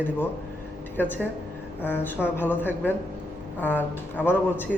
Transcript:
দিব, ঠিক আছে? সবাই ভালো থাকবেন। আর আবারও বলছি।